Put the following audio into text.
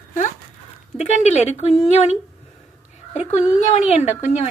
ഇത് കണ്ടില്ലേ, ഒരു കുഞ്ഞുമണി, ഒരു കുഞ്ഞുമണി ഉണ്ടോ? കുഞ്ഞുമണി.